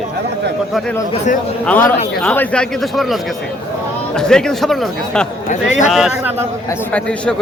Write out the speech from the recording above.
গত হাটে লস গেছে। সবাই যায় কিন্তু সবার লস গেছে, যে কিন্তু সবার লস গেছে, কিন্তু এই হাটে এখন আল্লাহ 3500।